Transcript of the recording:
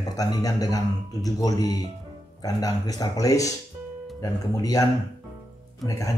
Pertandingan dengan 7 gol di kandang Crystal Palace, dan kemudian mereka hanya